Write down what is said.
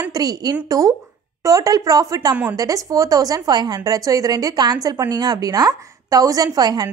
3 into total profit amount, that is 4500. So இது ரெண்டையும் cancel பண்ணீங்க அப்படின்னா 1500.